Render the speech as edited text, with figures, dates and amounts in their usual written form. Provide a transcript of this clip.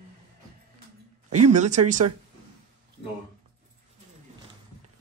Are you military, sir? No.